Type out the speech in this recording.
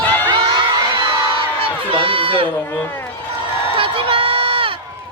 박수 많이 주세요, 여러분. 가지마!